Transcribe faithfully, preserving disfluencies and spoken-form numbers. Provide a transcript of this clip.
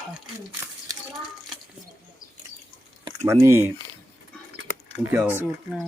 วันนี้ ผมจะเอา สูตรหนึ่ง